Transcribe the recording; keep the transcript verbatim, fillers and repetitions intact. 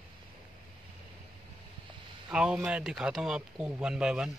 आओ मैं दिखाता हूँ आपको one by one.